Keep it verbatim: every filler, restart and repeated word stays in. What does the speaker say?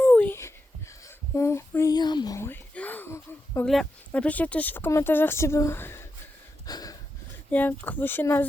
W ogóle napiszcie też w komentarzach, czy wy, jak wy się nazywacie.